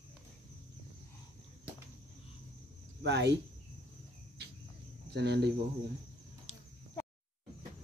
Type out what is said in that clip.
Bye. Acha niende hivyo home.